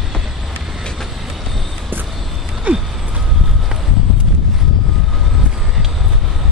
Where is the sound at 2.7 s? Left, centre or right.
Right.